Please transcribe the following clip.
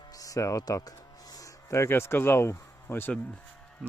Все, отак. Так як я сказав, ось.